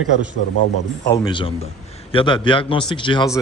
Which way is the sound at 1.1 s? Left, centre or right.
Centre.